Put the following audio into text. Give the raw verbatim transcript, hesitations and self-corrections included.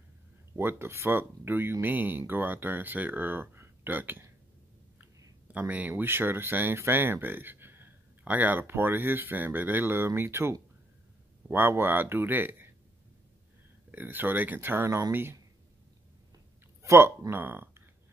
What the fuck do you mean go out there and say Earl ducking? I mean, we share the same fan base. I got a part of his fan base. They love me too. Why would I do that? So they can turn on me? Fuck nah.